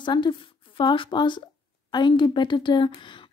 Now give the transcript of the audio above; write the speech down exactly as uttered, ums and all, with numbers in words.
Fahrspaß eingebettete.